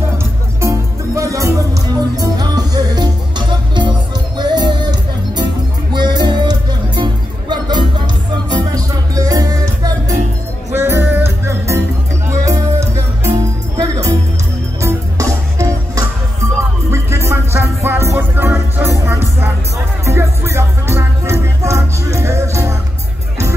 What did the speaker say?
The fire from the burning down, Wicked man shall fall, but the righteous man stand. Yes, we have to chant for repatriation.